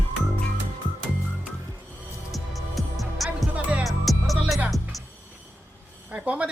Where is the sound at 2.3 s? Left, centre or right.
Centre.